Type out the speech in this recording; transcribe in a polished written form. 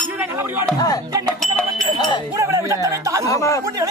இதை நல்லபடியோடு என்னை கொல்ல வந்து உணவிலே விஷத்தை வைத்தால். உன்னை.